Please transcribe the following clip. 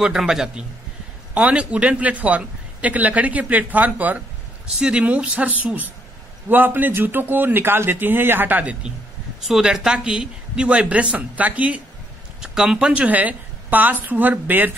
वो ड्रम बजाती हैं। On a wooden platform, एक लकड़ी के प्लेटफॉर्म पर, she removes her shoes, वह अपने जूतों को निकाल देती हैं या हटा देती हैं, सो that ताकि the vibration, ताकि कंपन जो है, pass through her bare.